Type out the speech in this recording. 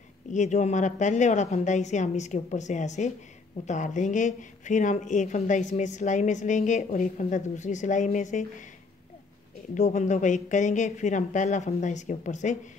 ये जो हमारा पहले वाला फंदा है इसे हम इसके ऊपर से ऐसे उतार देंगे। फिर हम एक फंदा इसमें सिलाई में से लेंगे और एक फंदा दूसरी सिलाई में से, दो फंदों का एक करेंगे। फिर हम पहला फंदा इसके ऊपर से।